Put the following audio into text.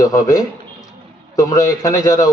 হবে। তোমরা এখানে যারা।